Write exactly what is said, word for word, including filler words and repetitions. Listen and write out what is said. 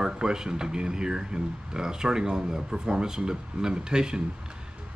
Our questions again here, and uh, starting on the performance and limitation.